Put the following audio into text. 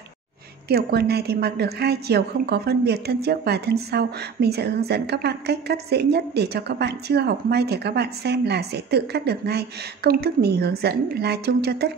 Kiểu quần này thì mặc được hai chiều, không có phân biệt thân trước và thân sau. Mình sẽ hướng dẫn các bạn cách cắt dễ nhất để cho các bạn chưa học may thì các bạn xem là sẽ tự cắt được ngay. Công thức mình hướng dẫn là chung cho tất.